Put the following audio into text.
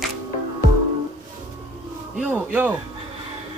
Yo, yo.